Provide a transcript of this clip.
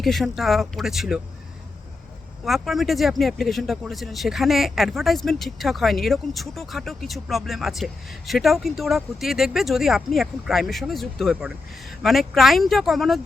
অ্যাপ্লিকেশনটা করেছিল, ওয়ার্ক পারমিটে যে আপনি অ্যাপ্লিকেশনটা করেছিলেন সেখানে অ্যাডভার্টাইজমেন্ট ঠিকঠাক হয়নি, এরকম ছোটোখাটো কিছু প্রবলেম আছে, সেটাও কিন্তু ওরা খতিয়ে দেখবে যদি আপনি এখন ক্রাইমের সঙ্গে যুক্ত হয়ে পড়েন। মানে ক্রাইমটা কমানোর।